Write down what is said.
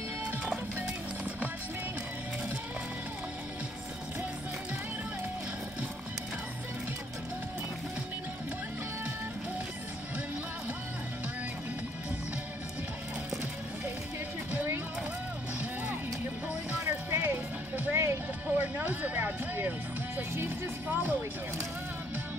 Okay, you see what you're doing? You're pulling on her face, the rein, to pull her nose around to you. So she's just following you.